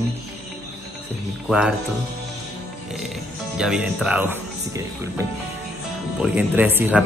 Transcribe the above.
Este es mi cuarto. Ya había entrado, así que disculpen porque entré así rápido.